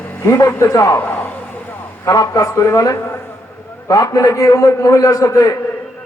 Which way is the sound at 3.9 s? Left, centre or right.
Left.